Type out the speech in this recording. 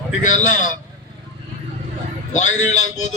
ಈಗ ಎಲ್ಲ ವಾಹಿನಿಗಳಾಗ್ಬೋದು.